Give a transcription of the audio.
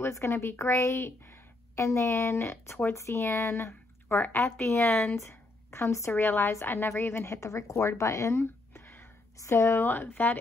Was gonna be great. And then towards the end, or at the end, comes to realize I never even hit the record button. So that